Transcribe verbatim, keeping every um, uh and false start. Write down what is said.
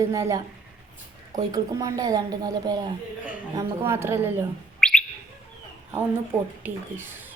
നില കോഴിക്കൾക്കും വേണ്ടേ രണ്ട് നില പേരാ, നമുക്ക് മാത്രമല്ലല്ലോ. ആ ഒന്ന് പൊട്ടി ഗൈസ്.